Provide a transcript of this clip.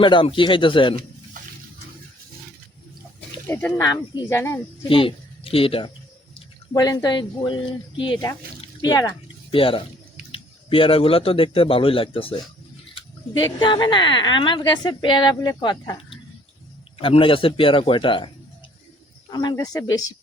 Madam, কি খাইতেছেন? এটার নাম কি জানেন? কি কি এটা? বলেন তো, এই গোল কি এটা? পেয়ারা। পেয়ারা। পেয়ারাগুলা তো দেখতে ভালোই লাগতেছে। দেখতে হবে না, আমার কাছে পেয়ারা বলে কথা। আপনার কাছে পেয়ারা কয়টা? আমার কাছে বেশি।